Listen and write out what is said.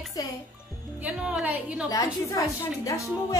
Say, you know, like, you know, push Shanti, dash me away.